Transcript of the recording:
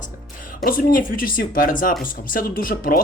Розуміння фьючерсів перед запуском. Все тут дуже просто.